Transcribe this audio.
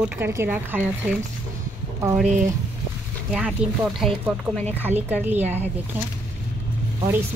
करके रखा है फ्रेंड्स। और यहाँ 3 पॉट है, एक पॉट को मैंने खाली कर लिया है देखें। और इस।